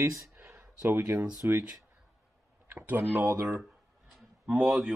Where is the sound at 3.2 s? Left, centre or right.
Right.